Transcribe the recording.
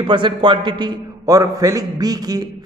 Percent quantity और Fehling B की।